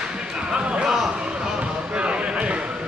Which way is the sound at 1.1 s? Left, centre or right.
Right.